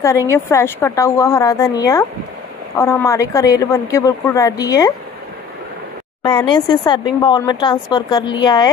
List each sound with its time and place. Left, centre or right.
0.0 s speech: centre
6.2 s speech: centre